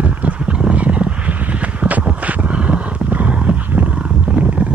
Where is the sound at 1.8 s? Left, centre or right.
Right.